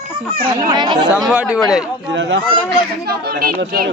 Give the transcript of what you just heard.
സംഭവം അടിപൊളിയായി.